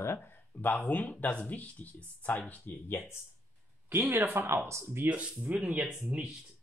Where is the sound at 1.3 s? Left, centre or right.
Left.